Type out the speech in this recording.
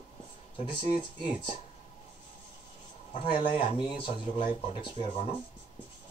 So this is each, अथवा यसलाई हामी सजिलोको लागि भर्टेक्स पेयर भनौँ।